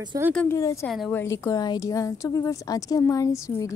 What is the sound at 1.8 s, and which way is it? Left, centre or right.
A woman's voice, left.